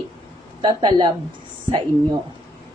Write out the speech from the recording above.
tatalab sa inyo.